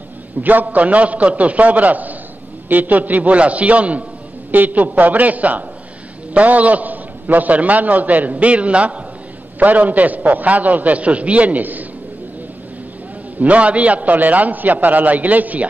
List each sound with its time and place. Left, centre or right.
0.4 s a man's voice: right
13.4 s a man's voice: right